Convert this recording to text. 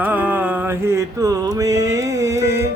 নাহি তুমি।